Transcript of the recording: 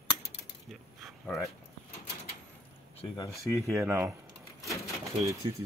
Yep. All right. So you can see here now. So the teeth is